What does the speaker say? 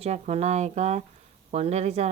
खुणा एका पंढरीचा.